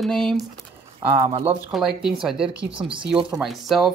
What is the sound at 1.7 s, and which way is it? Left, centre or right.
Speech, centre.